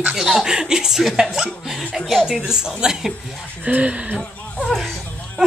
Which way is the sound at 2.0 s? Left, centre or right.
Centre.